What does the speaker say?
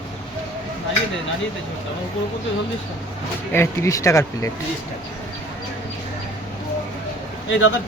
নাড়িয়ে দে, নাড়িয়ে দে ঝোলটা, আমার উপর উপর দিয়ে ঝোল দিস না। এটা 30 টাকার প্লেট। 30 টাকা। এই দাদা।